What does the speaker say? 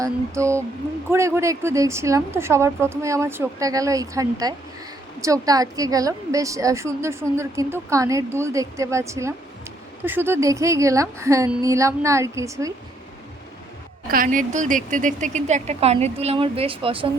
তো ঘুরে ঘুরে একটু দেখছিলাম। তো সবার প্রথমে আমার চোখটা গেল এইখানটায়, চোখটা আটকে গেল। বেশ সুন্দর সুন্দর কিন্তু কানের দুল দেখতে পাচ্ছিলাম। তো শুধু দেখেই গেলাম, নিলাম না আর কিছুই। কানের দুল দেখতে দেখতে কিন্তু একটা কানের দুল আমার বেশ পছন্দ।